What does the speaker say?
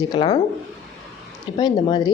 இப்போ இந்த மாதிரி.